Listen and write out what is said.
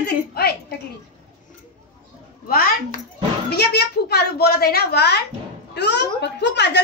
ओए टकली। 1 बिया बिया फूक मारू बोला था ना। 1 2 फूक मार।